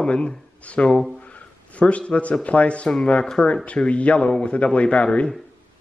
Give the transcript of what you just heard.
So first let's apply some current to yellow with a AA battery.